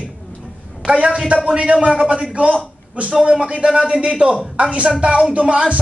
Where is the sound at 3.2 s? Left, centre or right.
Right.